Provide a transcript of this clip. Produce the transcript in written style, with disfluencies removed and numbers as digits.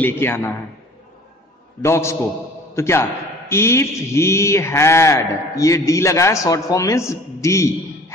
लेके आना है डॉग्स को। तो क्या, if he had, ये डी लगा है, short form means D.